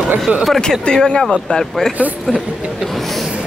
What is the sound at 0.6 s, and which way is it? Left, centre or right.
Speech, left.